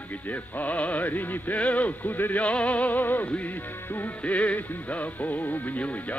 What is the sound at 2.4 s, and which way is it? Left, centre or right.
Speech, left.